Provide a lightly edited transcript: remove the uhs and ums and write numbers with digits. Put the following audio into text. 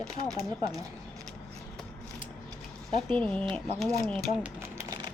จะเข้ากันหรือเปล่านะ ปกตินี่บักม่วงนี่ต้อง